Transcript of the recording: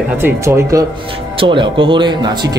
他自己做一个，做了过后呢，拿去给。